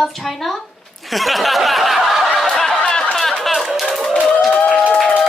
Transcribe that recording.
Love China.